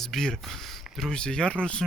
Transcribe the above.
Збір. Друзі, я розумію.